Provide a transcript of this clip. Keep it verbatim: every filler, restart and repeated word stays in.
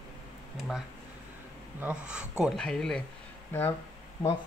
เห็นไหม แล้วกดไลค์เลยนะครับบาง